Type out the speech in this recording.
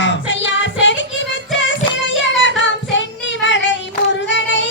செய்யா செதுக்கி வச்ச சிலையழகாம் சென்னிமலை முருகனை.